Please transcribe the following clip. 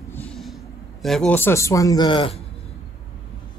They've also swung the